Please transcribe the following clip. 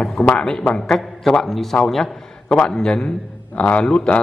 Các bạn ấy bằng cách các bạn như sau nhé. Các bạn nhấn nút.